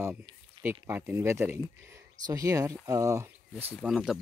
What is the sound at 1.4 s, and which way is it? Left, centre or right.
Speech, right.